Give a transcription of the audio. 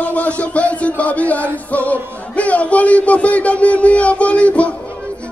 Wash your face with Babylon soap. Me have a leap of faith, that mean me have a leap of.